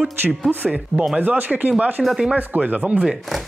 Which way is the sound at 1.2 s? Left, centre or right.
Right.